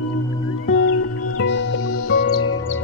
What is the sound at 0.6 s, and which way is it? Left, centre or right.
Music, left.